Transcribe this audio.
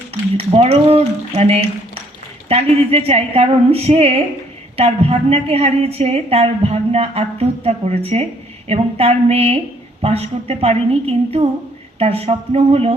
বড় মানে তালি দিতে চাই, কারণ সে তার ভাগনাকে হারিয়েছে, তার ভাগনা আত্মহত্যা করেছে এবং তার মেয়ে পাশ করতে পারেনি, কিন্তু তার স্বপ্ন হলো।